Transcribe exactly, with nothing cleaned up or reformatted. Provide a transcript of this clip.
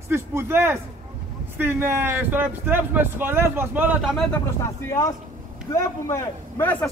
Στις σπουδές, στην, ε, στο να επιστρέψουμε στις σχολές μας με όλα τα μέτρα προστασίας. Βλέπουμε μέσα.